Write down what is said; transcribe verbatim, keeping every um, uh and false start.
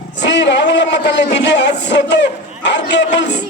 శ్రీ రాములమ్మ తల్లి దివ్య ఆశీస్సులతో RK bulls.